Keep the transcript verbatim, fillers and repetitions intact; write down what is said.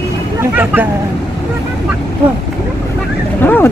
Look at that. Oh. Oh.